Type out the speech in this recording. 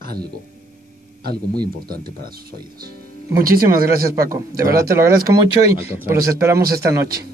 Algo muy importante para sus oídos. Muchísimas gracias, Paco. De verdad te lo agradezco mucho y pues los esperamos esta noche.